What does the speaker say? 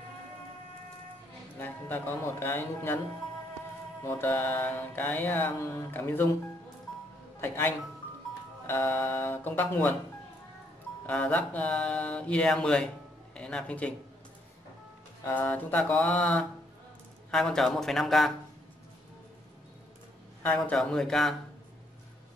Đây, chúng ta có một cái nút nhấn, một cái cảm biến rung, thạch anh, công tắc nguồn, jack IDE 10 để làm chương trình. Chúng ta có hai con trở 1,5K, hai con trở 10K.